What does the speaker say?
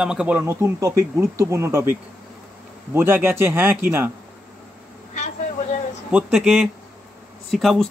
আমাকে বলো, নতুন টপিক, গুরুত্বপূর্ণ টপিক, বোঝা গেছে হ্যাঁ কি না? হ্যাঁ স্যার, বোঝা গেছে। প্রত্যেকে শিখা।